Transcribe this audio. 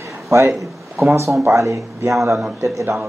Ouais, commençons par aller bien dans notre tête et dans.